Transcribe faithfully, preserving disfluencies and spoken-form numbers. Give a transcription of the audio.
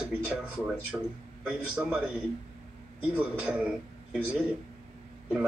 To be careful, actually. If somebody evil can use it, in